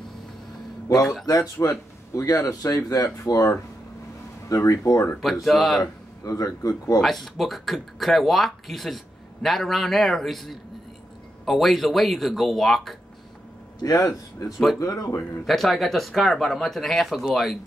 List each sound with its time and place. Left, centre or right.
1.2 s speech: left
4.5 s speech: left
5.2 s speech: centre
6.2 s a man's voice: left
7.0 s speech: centre
13.8 s speech: left
15.4 s speech: centre